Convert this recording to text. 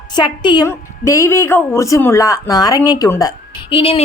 ശക്തിയും ദൈവിക ഊർജമുള്ള നാരങ്ങയ്ക്കുണ്ട്. ഇനി.